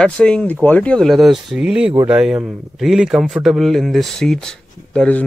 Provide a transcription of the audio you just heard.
That saying, the quality of the leather is really good. I am really comfortable in this seats. There is